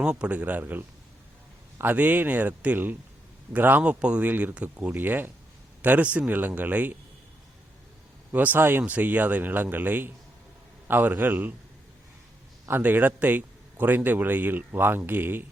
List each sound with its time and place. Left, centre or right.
0.0 s a man's voice: centre
8.3 s a man's voice: right
12.6 s a man's voice: right